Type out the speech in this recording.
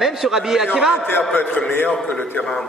Même sur Rabbi Akiva. Le terre peut être meilleur que le terrain.